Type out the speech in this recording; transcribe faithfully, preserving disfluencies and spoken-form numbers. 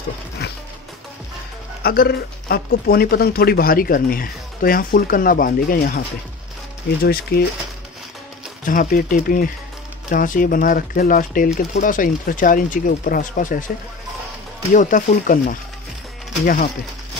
अगर आपको पोनी पतंग थोड़ी भारी करनी है तो यहाँ फुल करना बांधेगा। यहाँ पे ये जो इसके जहाँ पे टेपिंग जहाँ से ये बना रखते हैं लास्ट टेल के थोड़ा सा इंच चार इंची के ऊपर आसपास ऐसे, ये होता है फुल करना यहाँ पे।